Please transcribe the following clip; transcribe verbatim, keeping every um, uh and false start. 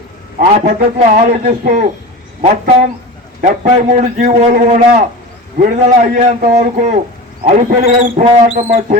ఆ పద్ధతిలో ఆలోచిస్తూ మొత్తం డెబ్బై మూడు జీవోలు కూడా విడుదల అయ్యేంత వరకు అలుపెరుగని పోరాటం.